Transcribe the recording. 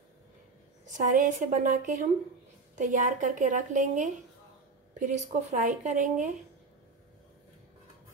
सारे ऐसे बना के हम तैयार करके रख लेंगे, फिर इसको फ्राई करेंगे।